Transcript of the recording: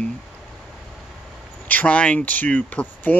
Trying to perform.